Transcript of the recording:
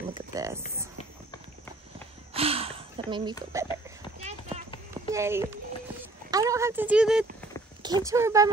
Look at this. That made me feel better. Yay. I don't have to do the cave tour by